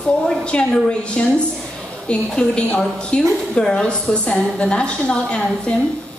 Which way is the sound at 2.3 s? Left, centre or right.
Centre.